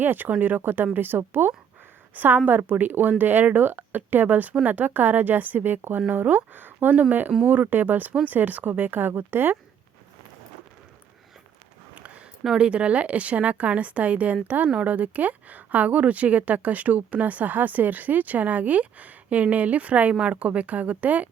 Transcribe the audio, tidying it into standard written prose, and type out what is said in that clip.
ಹಚ್ಕೊಂಡಿರೋ ಕೊತ್ತಂಬರಿ ಸೊಪ್ಪು, ಸಾಂಬಾರು ಪುಡಿ ಒಂದು 2 ಟೇಬಲ್ ಸ್ಪೂನ್ ಅಥವಾ ಖಾರ ಜಾಸ್ತಿ ಬೇಕು ಅನ್ನೋರು ಒಂದು 3 ಟೇಬಲ್ ಸ್ಪೂನ್ ಸೇರಿಸ್ಕೋಬೇಕಾಗುತ್ತೆ. ನೋಡಿದ್ರಲ್ಲ ಎಷ್ಟು ಚೆನ್ನಾಗಿ ಕಾಣಿಸ್ತಾ ಇದೆ ಅಂತ ನೋಡೋದಕ್ಕೆ. ಹಾಗೂ ರುಚಿಗೆ ತಕ್ಕಷ್ಟು ಉಪ್ಪನ್ನ ಸಹ ಸೇರಿಸಿ ಚೆನ್ನಾಗಿ ಎಣ್ಣೆಯಲ್ಲಿ ಫ್ರೈ ಮಾಡ್ಕೋಬೇಕಾಗುತ್ತೆ.